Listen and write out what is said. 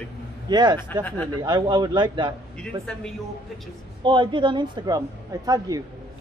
Yes, definitely. I would like that. You didn't send me your pictures. Oh, I did on Instagram. I tagged you.